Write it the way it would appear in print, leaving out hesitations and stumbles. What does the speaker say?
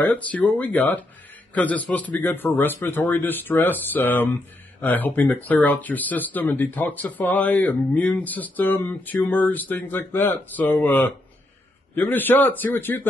It, see what we got, because it's supposed to be good for respiratory distress, helping to clear out your system and detoxify, immune system, tumors, things like that. So give it a shot, see what you think.